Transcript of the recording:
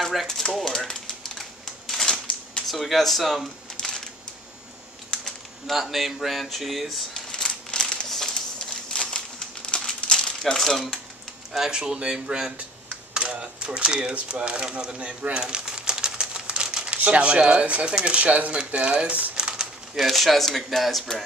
Director. So we got some not name brand cheese. Got some actual name brand tortillas, but I don't know the name brand. Some Shize. I think it's Shize McDies. Yeah, it's Shize McDies brand.